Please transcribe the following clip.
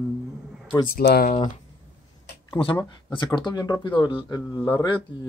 Pues la... ¿Cómo se llama? Se cortó bien rápido la red y